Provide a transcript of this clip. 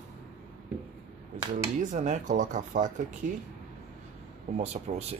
Coisa lisa, né? Coloca a faca aqui. Vou mostrar pra vocês.